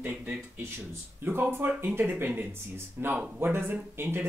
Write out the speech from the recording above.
Tech debt issues. Look out for interdependencies. Now, what does an